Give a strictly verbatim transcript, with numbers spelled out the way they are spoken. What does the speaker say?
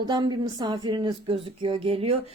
Bir misafiriniz gözüküyor, geliyor.